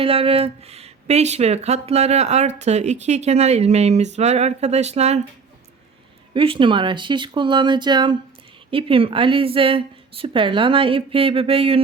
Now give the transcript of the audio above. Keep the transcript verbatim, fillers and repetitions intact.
Sayıları beş ve katları artı iki kenar ilmeğimiz var arkadaşlar. üç numara şiş kullanacağım. İpim Alize Süperlana ipi, bebe yünü.